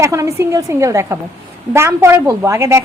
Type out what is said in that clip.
এখন আমি single single দেখাবো, দাম পরে বলবো, আগে।